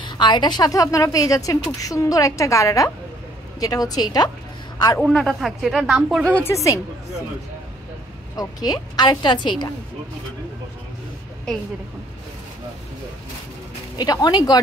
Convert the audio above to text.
আর এটার সাথে আপনারা পেয়ে যাচ্ছেন খুব সুন্দর একটা গারারা, যেটা হচ্ছে এইটা। আর ওড়নাটা থাকছে, এটার দাম পড়বে হচ্ছে সেম। ওকে, আরেকটা আছে এইটা, এই যে দেখুন, এটা অনেক।